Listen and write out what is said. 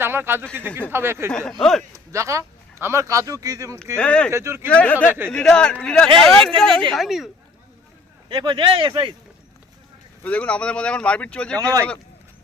আমার কাজু কি সব খেয়েছে। দেখা, আমার কাজু কি খেজুর কি সব খেয়েছে। Leader leader. তো দেখুন, আমাদের মধ্যে এখন মারপিট চলছে।